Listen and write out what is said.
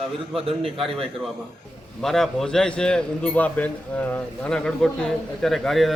વિરુદ્ધમાં દંડની કાર્યવાહી કરવામાં. મારા ભોજાઈ છે ઇન્દુબા બેન, નાના કડગોટથી અત્યારે ગારિયાધાર.